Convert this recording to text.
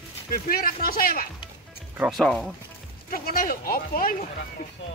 BB ora krasa ya, Pak? Kroso. Tok kono yo apa iku?